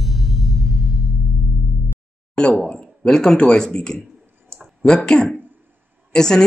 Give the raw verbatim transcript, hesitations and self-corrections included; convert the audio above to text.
Hello all, welcome to Voice Beacon. Webcam is an